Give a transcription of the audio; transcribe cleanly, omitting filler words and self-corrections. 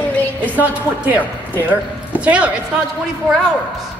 It's not Taylor, it's not 24 hours.